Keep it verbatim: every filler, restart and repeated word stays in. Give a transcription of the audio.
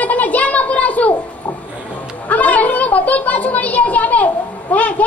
તમને જેલમાં પુરાશું. અમારા ગુરુનું બધું જ પાછું મળી જાય છે. અમે.